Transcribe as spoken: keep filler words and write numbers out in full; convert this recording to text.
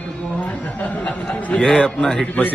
यह है अपना हिट।